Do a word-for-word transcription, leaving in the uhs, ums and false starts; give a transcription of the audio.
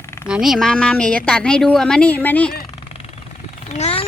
มานี่มามาเมียจะตัดให้ดูเอามานี่มานี่ งั้น